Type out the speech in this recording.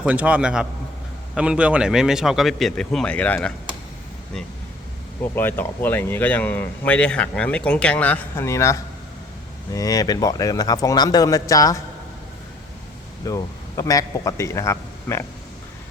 คนชอบนะครับ ถ้าเพื่อนๆคนไหนไม่ชอบก็ไปเปลี่ยนไปหุ้มใหม่ก็ได้นะ นี่ พวกรอยต่อพวกอะไรอย่างงี้ก็ยังไม่ได้หักนะ ไม่กองแกงนะอันนี้นะ นี่เป็นเบาะเดิมนะครับ ฟองน้ำเดิมนะจ๊ะ ดูก็แม็กปกตินะครับแม็ก